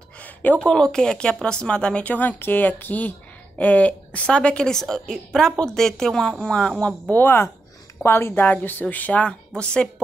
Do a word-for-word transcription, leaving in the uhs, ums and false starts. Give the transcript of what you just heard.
Eu coloquei aqui aproximadamente, eu ranquei aqui, é, sabe aqueles... Pra poder ter uma, uma, uma boa qualidade o seu chá, você